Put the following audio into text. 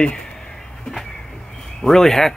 Really happy.